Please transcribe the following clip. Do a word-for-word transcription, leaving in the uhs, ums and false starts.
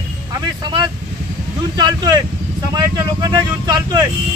आम्ही समाज घेऊन चालतोय, समाजाच्या लोकांना घेऊन चालतोय.